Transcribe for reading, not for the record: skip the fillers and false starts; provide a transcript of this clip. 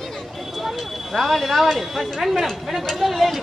రావాలి రావాలి, ఫస్ట్ రండి మేడం. మేడం పెద్దలు లేండి.